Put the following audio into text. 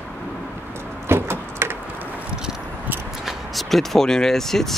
Split folding rear seats.